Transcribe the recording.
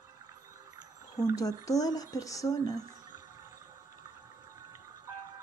Junto a todas las personas.